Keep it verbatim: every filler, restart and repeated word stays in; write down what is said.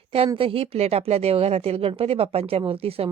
त्यानंतर ही प्लेट आपल्या देवघरातील गणपती बाप्पांच्या मूर्तीसमोर.